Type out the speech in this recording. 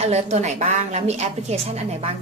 Alert ตัวไหนบ้าง และมีแอปพลิเคชันอันไหนบ้าง